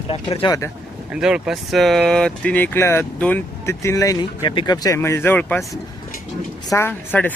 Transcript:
ट्रॅक्टरच्या होत्या आणि जवळपास 3 1ला 2 ते 3 लाईनी या पिकअपच्या आहे, म्हणजे जवळपास 6 6.5.